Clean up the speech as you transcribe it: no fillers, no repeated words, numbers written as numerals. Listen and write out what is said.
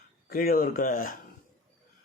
கீழே இருக்க.